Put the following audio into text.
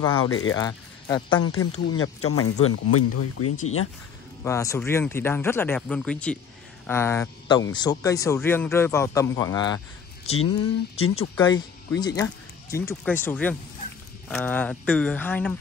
Vào để tăng thêm thu nhập cho mảnh vườn của mình thôi quý anh chị nhé. Và sầu riêng thì đang rất là đẹp luôn quý anh chị. Tổng số cây sầu riêng rơi vào tầm khoảng 90 cây quý anh chị nhé. 90 cây sầu riêng. Từ 2 năm.